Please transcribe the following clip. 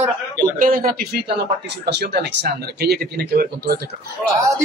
Ustedes ratifican la participación de Alexandra, que ella que tiene que ver con todo este caso.